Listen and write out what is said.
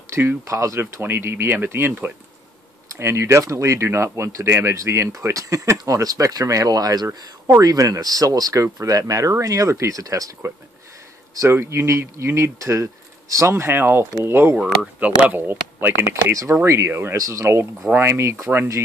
To positive 20 dBm at the input. And you definitely do not want to damage the input on a spectrum analyzer, or even an oscilloscope for that matter, or any other piece of test equipment. So you need to somehow lower the level, like in the case of a radio. And this is an old grimy, grungy